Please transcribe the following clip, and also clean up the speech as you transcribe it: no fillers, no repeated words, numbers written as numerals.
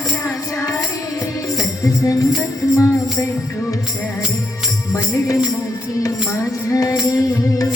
સત્સંગતમાં બેઠો ત્યારે મનડે મૂકી માઝારે.